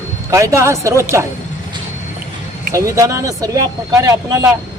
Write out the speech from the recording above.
कायदा हा सर्वोच्च आहे. संविधानानं सर्व प्रकारे आपणाला.